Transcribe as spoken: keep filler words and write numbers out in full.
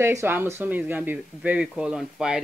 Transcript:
So I'm assuming it's gonna be very cold on Friday.